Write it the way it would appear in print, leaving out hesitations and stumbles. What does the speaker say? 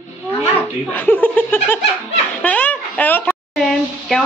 হ্যাঁ, কেমন?